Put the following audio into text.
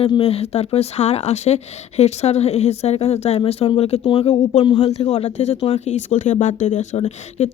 তারপরে স্যার আসে, হেড স্যারের কাছে যায়। মানে তখন বলে কি তোমাকে উপর মহল থেকে অর্ডার দিয়েছে, তোমাকে স্কুল থেকে বাদ দিয়ে দেওয়ার জন্য।